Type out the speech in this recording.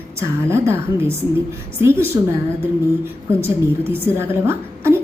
చాలా దాహం వేసింది. శ్రీకృష్ణుడు నారదుడిని కొంచెం నీరు తీసుకురాగలవా అని.